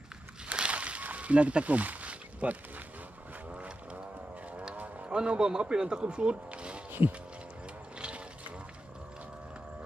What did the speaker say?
Pila kita kob? Pat. Ano ba maapil ang takob sud?